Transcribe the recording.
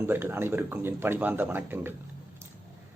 நண்பர்கள் அனைவருக்கும் என் பணிவார்ந்த வணக்கங்கள்.